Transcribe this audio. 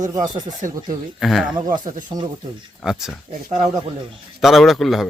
আস্তে আস্তে সেল করতে হবে, আর আমাকেও আস্তে আস্তে সংগ্রহ করতে হবে। আচ্ছা। তাড়াহুড়া করলে হবে না। তাড়াহুড়া করলে হবে।